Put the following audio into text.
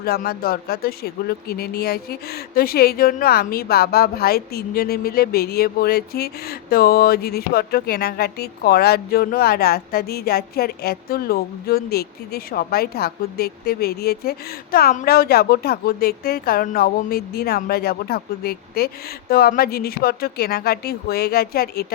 আমার দরকার, তো সেগুলো কিনে নিয়ে আসি। তো সেই জন্য আমি, বাবা, ভাই তিনজনে মিলে বেরিয়ে পড়েছি তো জিনিসপত্র কেনাকাটি করার জন্য। আর রাস্তা দিয়ে যাচ্ছি আর এত লোকজন দেখছি যে সবাই ঠাকুর দেখতে বেরিয়েছে। তো আমরাও যাব ঠাকুর দেখতে, কারণ নবমীর দিন আমরা যাব ঠাকুর দেখতে। তো আমার জিনিসপত্র কেনাকাটি হয়ে গেছে। আর এটা।